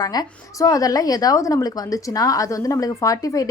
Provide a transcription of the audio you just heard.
So அதெல்லாம் ஏதாவது நம்மளுக்கு வந்துச்சுன்னா அது வந்து நம்மளுக்கு 45.